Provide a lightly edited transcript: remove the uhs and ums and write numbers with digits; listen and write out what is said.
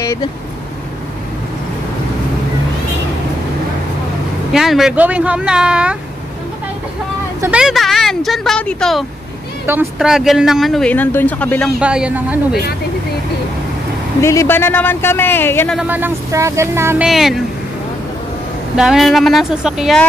Yan, we're going home na. Saan ba tayo daan? Saan tayo daan? Diyan ba o dito? Itong struggle ng ano eh, nandun sa kabilang bayan ng ano eh. Natin si City. Liliban na naman kami. Yan na naman ang struggle namin. Dami na naman ang sasakyan.